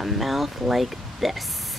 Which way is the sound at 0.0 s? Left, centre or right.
Centre.